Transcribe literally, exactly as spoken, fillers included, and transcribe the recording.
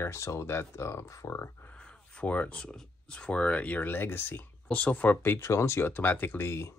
So that uh, for for for your legacy. Also for Patreons, you automatically